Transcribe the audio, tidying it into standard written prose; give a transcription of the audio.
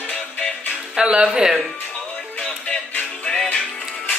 I love him.